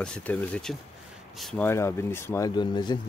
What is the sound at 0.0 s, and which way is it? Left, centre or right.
Speech, centre.